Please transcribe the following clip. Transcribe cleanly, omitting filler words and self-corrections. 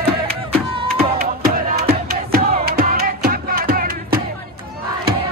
Contre la répression, on n'arrêtera pas de lutter.